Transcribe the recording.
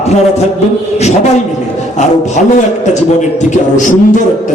আপনারা থাকবেন, সবাই মিলে আরো ভালো একটা জীবনের দিকে, আরো সুন্দর একটা।